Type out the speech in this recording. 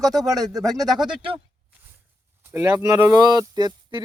কত পড়ে ভাগ্নে দেখো তো একটু। তাহলে আপনার হলো 33।